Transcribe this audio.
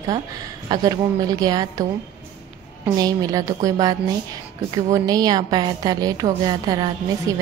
का, अगर वो मिल गया तो, नहीं मिला तो कोई बात नहीं, क्योंकि वो नहीं आ पाया था, लेट हो गया था रात में, इसी।